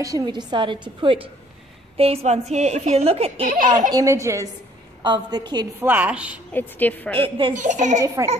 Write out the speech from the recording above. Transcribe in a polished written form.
We decided to put these ones here. If you look at images of the Kid Flash, it's different. There's some different